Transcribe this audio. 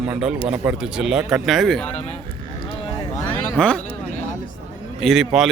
మండల్, వనపర్తి జిల్లా. కట్నా ఇవి? ఇది పాలు.